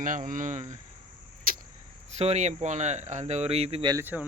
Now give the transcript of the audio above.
ஒன்றும் சூரியன் போன அந்த ஒரு இது வெளிச்சம்.